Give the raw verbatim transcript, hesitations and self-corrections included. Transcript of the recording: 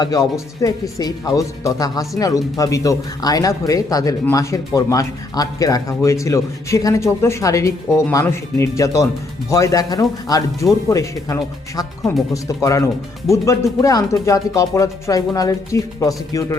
অবস্থিত একটি safe house তথা হাসিনার উদ্ভাবিত আয়নাঘরে তাদের মাসের পর মাস আটকে রাখা হয়েছিল। সেখানে চলত শারীরিক ও মানসিক নির্যাতন, ভয় দেখানো আর জোর করে শেখানো সাক্ষ্য মুখস্থ করানো। বুধবার দুপুরে আন্তর্জাতিক অপরাধ ট্রাইব্যুনালের চিফ প্রসিকিউটর।